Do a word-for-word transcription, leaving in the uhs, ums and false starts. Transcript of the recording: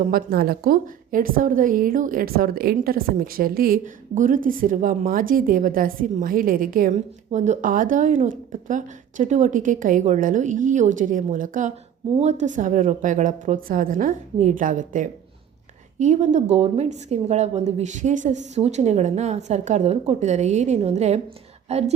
ತೊಂಬತ್ನಾಲ್ಕು, ಎರಡು ಸಾವಿರದ ಏಳು, ಎರಡು ಸಾವಿರದ ಎಂಟರ ಸಮೀಕ್ಷೆಯಲ್ಲಿ ಗುರುತಿಸಿರುವ ಮಾಜಿ ದೇವದಾಸಿ ಮಹಿಳೆಯರಿಗೆ ಒಂದು ಆದಾಯೋತ್ಪನ್ನ ಚಟುವಟಿಕೆ ಕೈಗೊಳ್ಳಲು ಈ ಯೋಜನೆಯ ಮೂಲಕ ಮೂವತ್ತು ಸಾವಿರ ರೂಪಾಯಿಗಳ ಪ್ರೋತ್ಸಾಹಧನ ನೀಡಲಾಗುತ್ತೆ. ಈ ಒಂದು ಗೌರ್ಮೆಂಟ್ ಸ್ಕೀಮ್ಗಳ ಒಂದು ವಿಶೇಷ ಸೂಚನೆಗಳನ್ನು ಸರ್ಕಾರದವರು ಕೊಟ್ಟಿದ್ದಾರೆ. ಏನೇನು ಅಂದರೆ, ಅರ್ಜಿ.